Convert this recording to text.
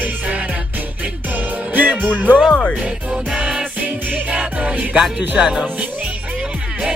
Quiboloy! Catchy siya, no?